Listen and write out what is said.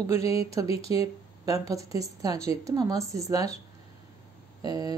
Bu böreği tabii ki ben patatesli tercih ettim ama sizler